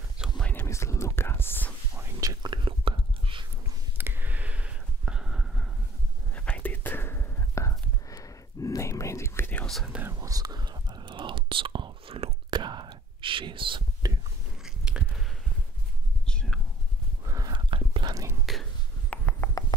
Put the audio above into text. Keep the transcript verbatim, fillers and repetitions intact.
So my name is Lucas, or in Czech Lukáš. Uh, I did uh, name reading videos and there was lots of Lukashes too. So I'm planning.